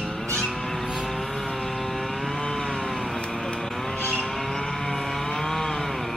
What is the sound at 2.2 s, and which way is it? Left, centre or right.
Chainsaw, centre.